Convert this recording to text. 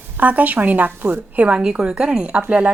आकाशवाणी नागपूर, हेमांगी कुलकर्णी आपल्याला.